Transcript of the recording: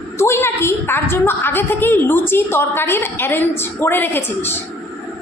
তুই নাকি তার জন্য আগে থেকেই লুচি তরকারির অ্যারেঞ্জ করে রেখেছিলিস।